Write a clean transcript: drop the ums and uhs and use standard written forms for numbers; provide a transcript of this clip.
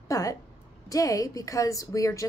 But day, because we are just